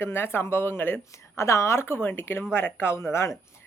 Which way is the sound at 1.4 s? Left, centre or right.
Left.